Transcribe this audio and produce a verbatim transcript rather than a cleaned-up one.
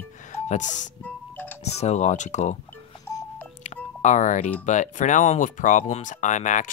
That's so logical. Alrighty, but for now on with problems, I'm actually